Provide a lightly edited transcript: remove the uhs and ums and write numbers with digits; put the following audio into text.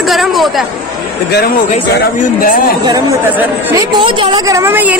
गरम बहुत है। तो गरम होगा ही सर, गरम ही होता है, गरम होता है सर। नहीं, बहुत ज्यादा गरम है। मैं ये।